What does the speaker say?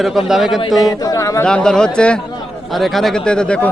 এরকম দামে কিন্তু দাম দর হচ্ছে। আর এখানে কিন্তু এদের দেখুন।